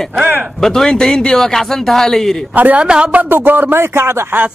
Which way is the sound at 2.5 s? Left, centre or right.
Right.